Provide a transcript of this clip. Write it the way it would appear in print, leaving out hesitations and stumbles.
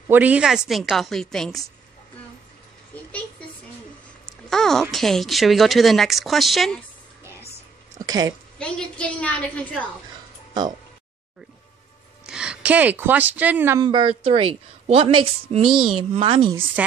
What do you guys think Golly thinks? He thinks the same. Oh, okay. Should we go to the next question? Yes. Okay. I think it's getting out of control. Oh. Okay, question number 3. What makes me, mommy, sad?